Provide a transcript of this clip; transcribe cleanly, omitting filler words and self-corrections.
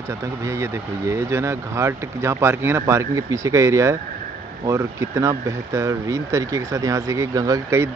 चाहता हूँ कि भैया ये देखो, ये जो है ना घाट जहाँ पार्किंग है ना, पार्किंग के पीछे का एरिया है और कितना बेहतरीन तरीके के साथ यहाँ से कि गंगा के कई।